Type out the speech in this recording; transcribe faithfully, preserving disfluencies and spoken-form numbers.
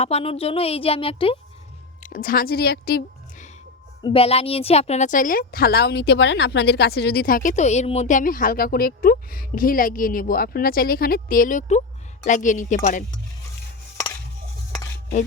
ভাপানোর জন্য এই যে আমি একটি ঝাঁঝরি একটি বেলা নিয়েছি, আপনারা চাইলে থালাও নিতে পারেন আপনাদের কাছে যদি থাকে। তো এর মধ্যে আমি হালকা করে একটু ঘি লাগিয়ে নেব, আপনারা চাইলে এখানে তেলও একটু লাগিয়ে নিতে পারেন। এই।